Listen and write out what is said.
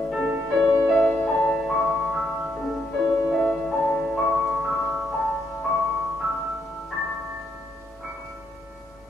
(no speech)